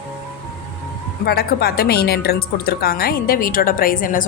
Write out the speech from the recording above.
வடக்கு பார்த்து main entrance கொடுத்துருக்காங்க. இந்த வீட்டோட ப்ரைஸ் என்ன?